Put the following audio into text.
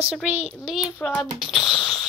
Leave Rob.